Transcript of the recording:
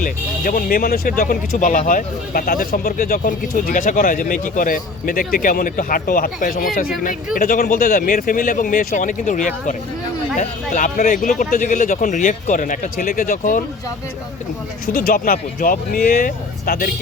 যেমন মেয়ে মানুষের যখন কিছু বলা হয় বা তাদের সম্পর্কে যখন কিছু জিজ্ঞাসা করা হয় যে মেয়ে কী করে, মেয়ে দেখতে কেমন, একটু হাঁটো, হাত পায়ে সমস্যা আছে কিনা, এটা যখন বলতে যায় মেয়ের ফ্যামিলি এবং মেয়ে সহ অনেক কিন্তু রিয়াক্ট করে। হ্যাঁ, তাহলে আপনারা এগুলো করতে গেলে যখন রিয়াক্ট করেন, একটা ছেলেকে যখন শুধু জব না, জব নিয়ে তাদেরকে।